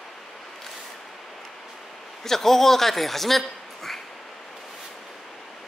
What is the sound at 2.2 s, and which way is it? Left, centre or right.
A man's voice, centre.